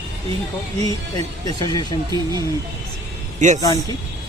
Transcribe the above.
ఇంకో ఈ అసోసియేషన్కి, ఈ దానికి.